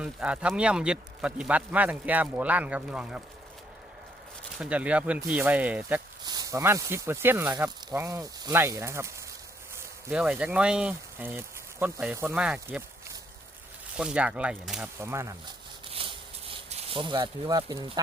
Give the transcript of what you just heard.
ธรรมเนียมยึดปฏิบัติมาตั้งแต่โบราณครับพี่น้องครับ เพิ่นจะเหลือพื้นที่ไว้จักประมาณ10%นะครับ ของไร่นะครับ เหลือไว้จักหน้อยให้คนไปคนมาเก็บ คนอยากไร่นะครับ ประมาณนั้นล่ะ ผมก็ถือว่าเป็น